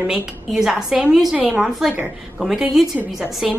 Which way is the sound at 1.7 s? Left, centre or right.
Centre.